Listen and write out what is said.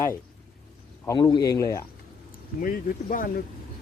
ของลุงเองเลยอ่ะ มีอยู่ที่บ้าน